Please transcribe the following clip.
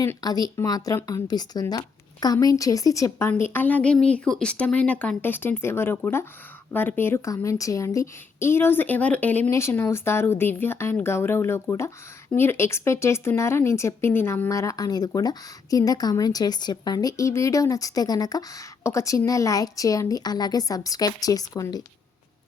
అది మాత్రం అనిపిస్తుందా? కామెంట్ చేసి చెప్పండి. అలాగే మీకు ఇష్టమైన కంటెస్టెంట్స్ ఎవరో కూడా వారి పేరు కామెంట్ చేయండి. ఈరోజు ఎవరు ఎలిమినేషన్ అవుతారు దివ్య అండ్ గౌరవ్లో కూడా మీరు ఎక్స్పెక్ట్ చేస్తున్నారా, నేను చెప్పింది నమ్మరా అనేది కూడా కింద కామెంట్ చేసి చెప్పండి. ఈ వీడియో నచ్చితే కనుక ఒక చిన్న లైక్ చేయండి, అలాగే సబ్స్క్రైబ్ చేసుకోండి.